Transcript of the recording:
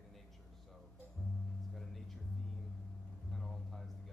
To nature. So it's got a nature theme, kind of all ties together.